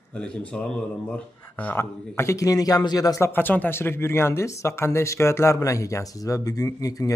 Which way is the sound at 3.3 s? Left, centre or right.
Left.